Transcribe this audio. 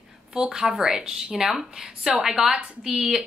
Full coverage, you know? So I got the